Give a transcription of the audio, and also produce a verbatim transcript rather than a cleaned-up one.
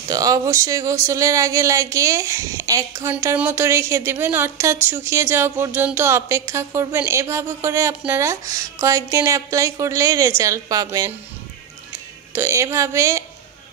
তো অবশ্যই গোসলের আগে লাগিয়ে এক ঘন্টার মতো রেখে দিবেন, অর্থাৎ শুকিয়ে যাওয়া পর্যন্ত অপেক্ষা করবেন। এভাবে করে আপনারা কয়েকদিন অ্যাপ্লাই করলেই রেজাল্ট পাবেন। তো এভাবে।